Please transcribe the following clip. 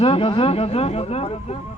ঠিক আছে।